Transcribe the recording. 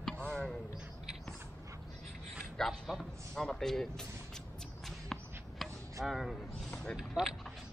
กลับปั๊บเข้ามาตี เสร็จปั๊บ